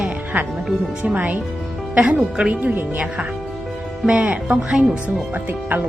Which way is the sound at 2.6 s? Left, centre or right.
Right.